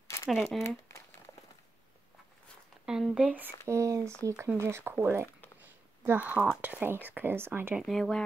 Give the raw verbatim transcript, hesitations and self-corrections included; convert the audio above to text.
I don't know. And this is, you can just call it the heart face, because I don't know where.